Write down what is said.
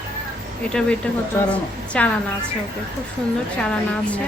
এটা ওয়েটটা কত? 4 আনা। 4 আনা আছে, ওকে, খুব সুন্দর 4 আনা আছে।